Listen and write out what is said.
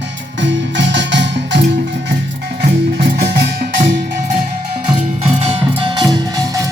(no speech)